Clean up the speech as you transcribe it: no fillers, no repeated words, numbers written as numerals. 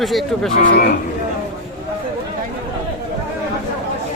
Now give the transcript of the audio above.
একটু বেশি।